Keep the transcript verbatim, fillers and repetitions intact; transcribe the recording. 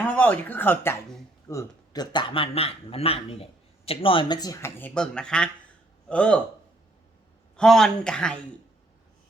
เขาเว้าจะคือเข้าใจเออเดือกตาม่านม่านมันม่านนี่แหละจักหน่อยมันสิให้ให้เบิ่งนะคะ เออฮอนก็ให้